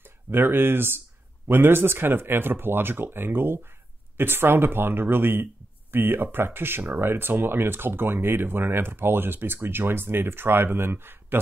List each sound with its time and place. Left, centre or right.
0.3 s speech: right